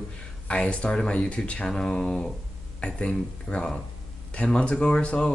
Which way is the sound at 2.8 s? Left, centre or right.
Left.